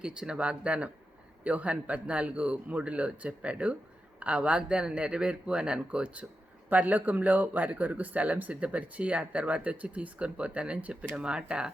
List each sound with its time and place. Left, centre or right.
0.0 s speech: centre